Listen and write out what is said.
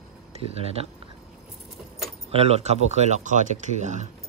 ถืกอะไรเนาะ เพราะรถเขาบ่เคยล็อกคอจักเทื่อ